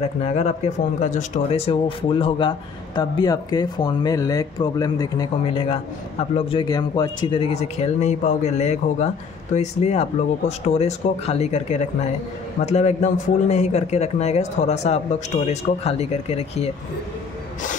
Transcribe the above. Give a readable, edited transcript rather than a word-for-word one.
रखना है। अगर आपके फ़ोन का जो स्टोरेज है वो फुल होगा तब भी आपके फ़ोन में लैग प्रॉब्लम देखने को मिलेगा। आप लोग जो गेम को अच्छी तरीके से खेल नहीं पाओगे, लैग होगा। तो इसलिए आप लोगों को स्टोरेज को खाली करके रखना है, मतलब एकदम फुल नहीं करके रखना है गाइस, थोड़ा सा आप लोग स्टोरेज को खाली करके रखिए।